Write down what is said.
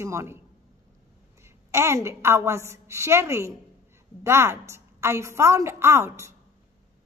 And I was sharing that I found out.